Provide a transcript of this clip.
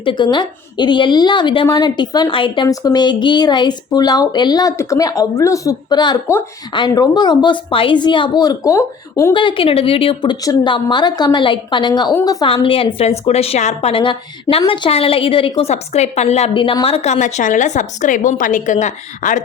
எடுத்துக்கோங்க. இது எல்லா விதமான டிஃபன் ஐட்டம்ஸ்க்குமே, கீ ரைஸ், புலாவ் எல்லாத்துக்குமே அவ்வளோ சூப்பராக இருக்கும். அண்ட் ரொம்ப ரொம்ப ஸ்பைஸியாகவும் இருக்கும். உங்களுக்கு என்னோடய வீடியோ பிடிச்சிருந்தா மறக்காமல் லைக் பண்ணுங்கள். உங்கள் family and friends கூட ஷேர் பண்ணுங்கள். நம்ம சேனலை இது வரைக்கும் சப்ஸ்கிரைப் பண்ணல அப்படின்னா மறக்காமல் சேனலை சப்ஸ்கிரைபும் பண்ணிக்கோங்க. அடுத்த.